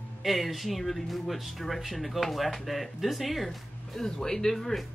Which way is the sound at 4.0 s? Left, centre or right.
Centre.